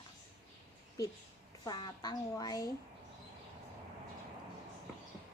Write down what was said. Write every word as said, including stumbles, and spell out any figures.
ปิดฝาตั้งไว้